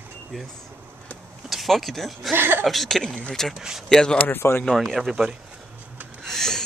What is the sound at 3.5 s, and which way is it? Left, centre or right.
Speech, centre.